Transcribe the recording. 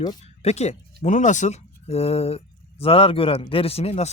Peki bunu nasıl zarar gören derisini nasıl